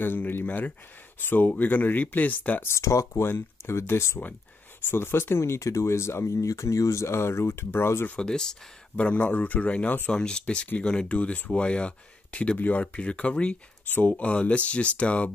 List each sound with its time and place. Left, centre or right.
0.5 s speech: left
1.5 s speech: left
2.7 s speech: left
3.3 s speech: left
5.4 s speech: left
8.2 s speech: centre
8.9 s speech: left
12.8 s speech: left
13.8 s speech: left
14.1 s speech: left